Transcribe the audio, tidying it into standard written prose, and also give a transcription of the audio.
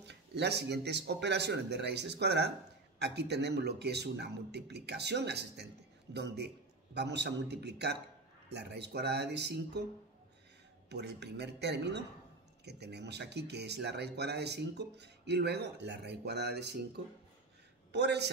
Las siguientes operaciones de raíces cuadradas. Aquí tenemos lo que es una multiplicación, asistente, donde vamos a multiplicar la raíz cuadrada de 5 por el primer término que tenemos aquí, que es la raíz cuadrada de 5, y luego la raíz cuadrada de 5 por el